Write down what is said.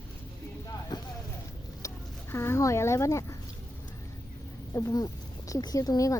หาหอยอะไรปะเนี่ย เดี๋ยวผมคิวๆตรงนี้ก่อน